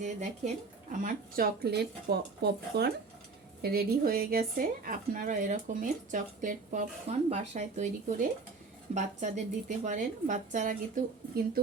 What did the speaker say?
দেখেন আমার chocolate popcorn ready হয়ে গেছে। আপনারা এরকমের চকলেট পপকর্ন বাসায় তৈরি করে বাচ্চাদের দিতে পারেন। বাচ্চারা কিন্তু